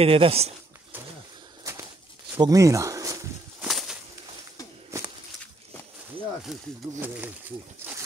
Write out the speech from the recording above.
Je desno. Zbog mina. Ja sam se izgubio ovaj put.